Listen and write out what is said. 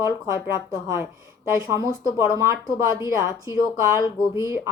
ক্ষয়প্রাপ্ত হয়। তাই সমস্ত পরমার্থবাদীরা চিরকাল গভীর।